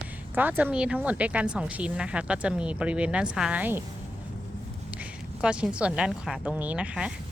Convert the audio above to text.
ก็จะมีทั้งหมดด้วยกัน 2 ชิ้นนะคะ ก็จะมีบริเวณด้านซ้าย ก็ชิ้นส่วนด้านขวาตรงนี้นะคะ